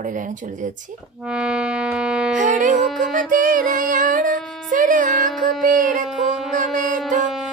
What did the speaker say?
পরের লাইনে চলে যাচ্ছি। हर हुक्म तेरा यारा सर आँख पे रखूंगा मैं तो।